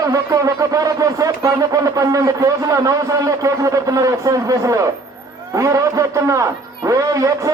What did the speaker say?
ఒక పార చేస్తే 11-12 కేసులు అనవసరంగా కేసులు పెడుతున్నారు ఎక్సైజ్ కేసులు. ఈ రోజు చెప్తున్నా, ఏ ఎక్సైజ్.